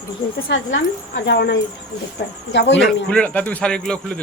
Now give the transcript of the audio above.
বিকেলতে সাজলাম, আর যাওয়া নাই ঠাকুর দেখতে, যাবোই না আমি আর। খুলে তা তুমি শাড়িগুলো খুলে।